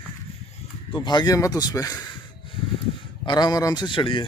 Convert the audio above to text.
तो भागिए मत उस पर, आराम आराम से चढ़िए।